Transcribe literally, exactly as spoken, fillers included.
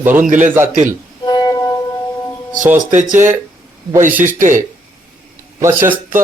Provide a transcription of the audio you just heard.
भरून दिले जातील. संस्थेचे वैशिष्ट्ये: प्रशस्त.